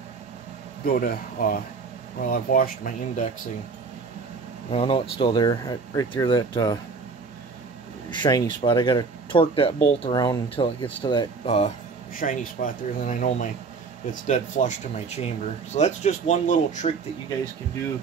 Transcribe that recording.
Go to, well, I've washed my indexing. Oh no, it's still there. Right there, that shiny spot. I got to torque that bolt around until it gets to that shiny spot there. Then I know it's dead flush to my chamber. So that's just one little trick that you guys can do.